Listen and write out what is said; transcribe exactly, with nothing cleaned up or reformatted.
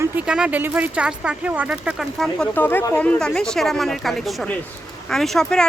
ঠিকানা, delivery charge পাঠিয়ে অর্ডারটা কনফার্ম করতে হবে। কম দামে সেরা মানের কালেকশন। আমি শপের।